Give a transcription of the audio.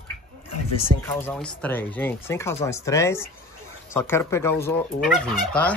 Vamos ver sem causar um estresse, gente. Sem causar um estresse. Só quero pegar o ovinho, tá?